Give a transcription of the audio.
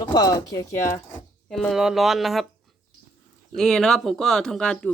แล้วก็เคลียร์ๆให้มันร้อนๆนะครับ นี่นะครับผมก็ทำการจุด